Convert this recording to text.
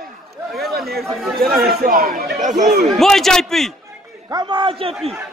Mooi JP. Come on, JP.